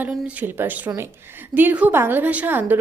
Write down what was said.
শিল্পাশ্রমে। দীর্ঘ বাংলা ভাষা আন্দোলন।